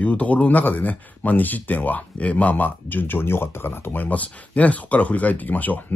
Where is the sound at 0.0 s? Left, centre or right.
Left.